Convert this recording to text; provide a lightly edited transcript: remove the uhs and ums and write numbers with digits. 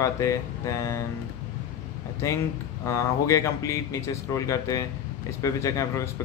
आते हैं, then I think हो गया कंप्लीट। नीचे स्क्रॉल करते हैं, इस पर भी check in progress पे।